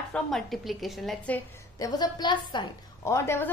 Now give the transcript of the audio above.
From multiplication, let's say there was a plus sign or there was a